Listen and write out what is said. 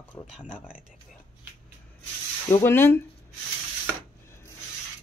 밖으로 다 나가야 되고요. 요거는.